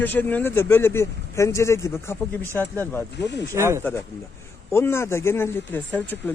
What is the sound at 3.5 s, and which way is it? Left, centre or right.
Speech, centre.